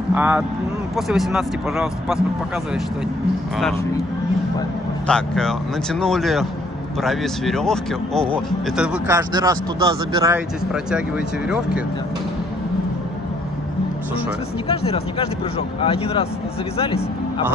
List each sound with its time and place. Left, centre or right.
0.1 s speech: centre
5.0 s speech: centre
14.7 s speech: left